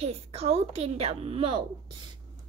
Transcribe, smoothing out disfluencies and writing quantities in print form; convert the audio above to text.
His coat in the moat.